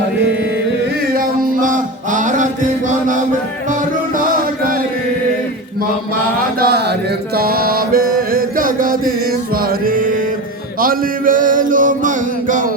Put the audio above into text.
అమ్మ ఆరతి గుణమే కరుణాకరి మమ్మాదరించావే జగదీశ్వరి అలివేలు మంగం.